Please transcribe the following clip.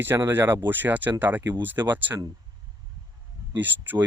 চ্যানেলে যারা বসে আছেন তারা কি বুঝতে পারছেন? নিশ্চয়ই।